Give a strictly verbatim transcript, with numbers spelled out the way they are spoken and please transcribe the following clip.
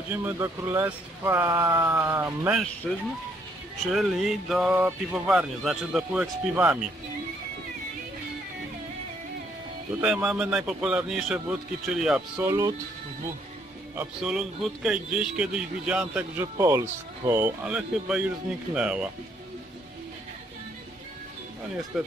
Chodzimy do królestwa mężczyzn, czyli do piwowarni, znaczy do półek z piwami. Tutaj mamy najpopularniejsze wódki, czyli Absolut, w, Absolut wódkę i gdzieś kiedyś widziałem także polską, ale chyba już zniknęła. No niestety.